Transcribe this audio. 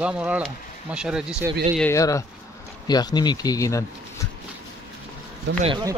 مو راړه مشر حاجي صاحب یې یاره یخني مې کېږي نن، دومره یخني.